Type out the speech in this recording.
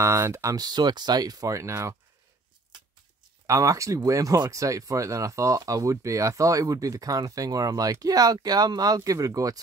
And I'm so excited for it now. I'm actually way more excited for it than I thought I would be. I thought it would be the kind of thing where I'm like, yeah, I'll give it a go at